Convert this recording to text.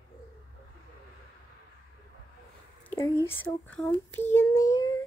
Are you so comfy in there?